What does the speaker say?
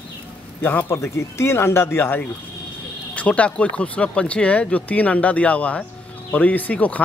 यहाँ पर देखिए 3 अंडा दिया है, छोटा कोई खूबसूरत पंछी है जो 3 अंडा दिया हुआ है और इसी को।